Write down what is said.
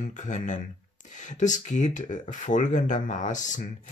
Können. Das geht folgendermaßen.